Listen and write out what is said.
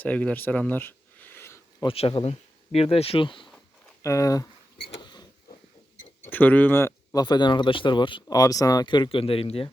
Sevgiler, selamlar. Hoşça kalın. Bir de şu körüğüme laf eden arkadaşlar var. Abi sana körük göndereyim diye.